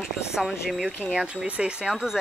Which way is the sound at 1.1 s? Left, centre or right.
Centre.